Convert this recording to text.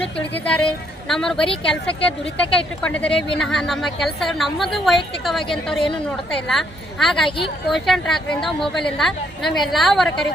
ತಿಳಿದಿದ್ದಾರೆ. ನಮ್ಮನ್ನು ಬರೀ ಕೆಲಸಕ್ಕೆ ದುಡಿತಕ್ಕೆ ಇಟ್ಟುಕೊಂಡಿದ್ದಾರೆ ವಿನಃ ನಮ್ಮ ಕೆಲಸ ನಮ್ಮದು ವೈಯಕ್ತಿಕವಾಗಿ ಅಂತವ್ರು ಏನು ನೋಡ್ತಾ ಇಲ್ಲ. ಹಾಗಾಗಿ ಪೋಷನ್ ಟ್ರ್ಯಾಕ್ರಿಂದ ಮೊಬೈಲಿಂದ ನಮ್ಮೆಲ್ಲ ವರ್ಕರಿಗೂ.